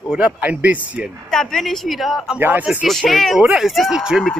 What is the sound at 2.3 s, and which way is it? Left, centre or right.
Speech, right.